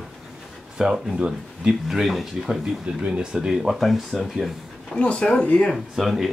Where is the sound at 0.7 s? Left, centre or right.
Centre.